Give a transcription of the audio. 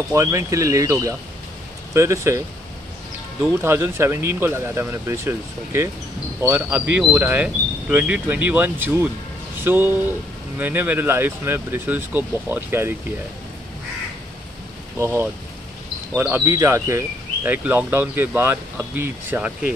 Appointment के लिए late हो गया फिर से। 2017 को लगाया था मैंने ब्रेसेस, ओके, और अभी हो रहा है 2021 जून। सो मैंने मेरे लाइफ में ब्रेसेस को बहुत कैरी किया है, बहुत। और अभी जाके लाइक लॉकडाउन के बाद अभी जाके।